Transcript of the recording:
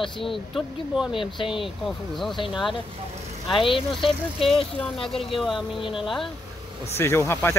Assim, tudo de boa mesmo, sem confusão, sem nada. Aí não sei por que esse homem agrediu a menina lá. Ou seja, o rapaz.